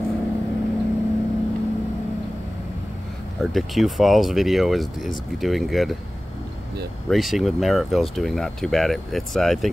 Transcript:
Our DeCew Falls video is doing good. Yeah. Racing with Merrittville is doing not too bad. It's I think